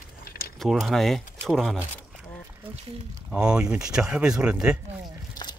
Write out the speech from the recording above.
돌 하나에 소라 하나. 역시. 아, 이건 진짜 할배 소라인데? 어.